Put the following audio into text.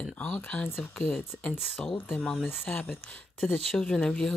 And all kinds of goods, and sold them on the Sabbath to the children of